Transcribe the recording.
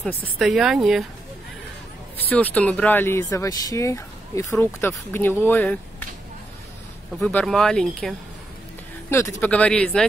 Состояние. Все, что мы брали из овощей и фруктов, гнилое. Выбор маленький. Ну, это типа говорили, знаете,